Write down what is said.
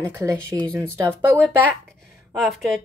Technical issues and stuff, but we're back after